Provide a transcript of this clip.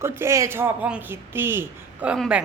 ก็เจ้ชอบห้องคิตตี้ ก็ต้องแบ่ง